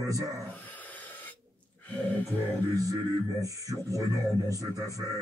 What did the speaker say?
Hasard. Encore des éléments surprenants dans cette affaire.